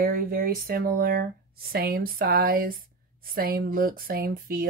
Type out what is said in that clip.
Very, very similar, same size, same look, same feel.